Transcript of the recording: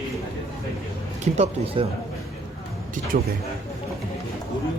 김밥도 있어요. 뒤쪽에.